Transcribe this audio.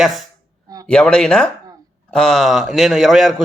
Yes, ఎవడైనా నేను 26.